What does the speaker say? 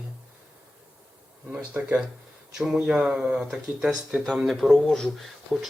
Ну, ось таке. Чому я такі тести там не проводжу? Хочу.